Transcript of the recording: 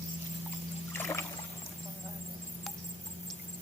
Panggalo.